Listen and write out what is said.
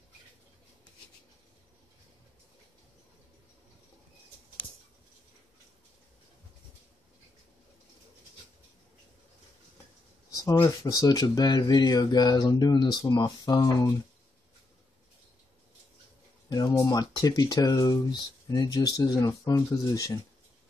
Sorry for such a bad video, guys. I'm doing this with my phone, and I'm on my tippy toes, and it just isn't a fun position.